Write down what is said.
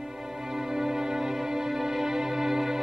(no speech)